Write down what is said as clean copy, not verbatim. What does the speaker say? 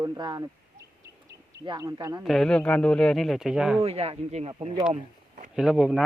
นราเนี่ย ยากเหมือนกันนะ แต่เรื่องการดูแลนี่แหละจะยาก โอ้ยยากจริงๆอ่ะผมยอม เห็นระบบน้ำ